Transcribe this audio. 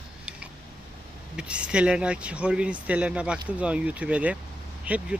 Bütün sitelerine, Horvi'nin sitelerine baktığım zaman YouTube'de hep yurt